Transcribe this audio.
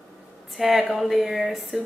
Tag on there,